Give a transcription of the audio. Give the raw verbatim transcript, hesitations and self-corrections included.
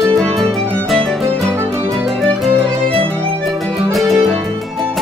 (no speech)